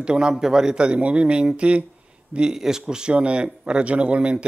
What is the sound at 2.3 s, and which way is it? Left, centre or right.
A man's voice, centre.